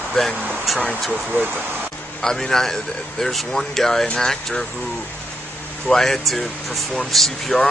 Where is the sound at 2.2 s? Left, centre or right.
Centre.